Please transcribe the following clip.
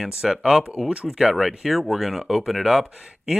And set up, which we've got right here. We're going to open it up.